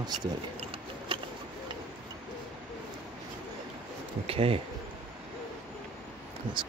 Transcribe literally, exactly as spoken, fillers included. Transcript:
Fantastic. Okay, let's